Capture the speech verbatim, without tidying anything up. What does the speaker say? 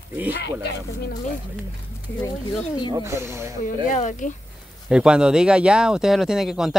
Hijo de la gran. Termina mí. No, pero no vayas a Aquí. Y cuando diga ya, usted se lo tiene que contar.